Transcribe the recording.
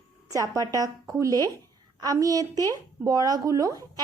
চাপাটা খুলে আমি এতে বড়াগুলো।